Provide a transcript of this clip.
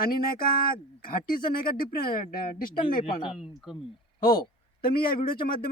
आणि नाही का घाटीचं नाही का डिस्टन्स नाही पडणार. Distance कमी. हो, तर मी या व्हिडिओच्या माध्यमातून.